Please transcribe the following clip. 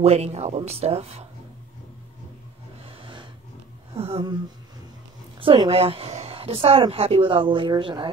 Wedding album stuff. So anyway, I decide I'm happy with all the layers, and I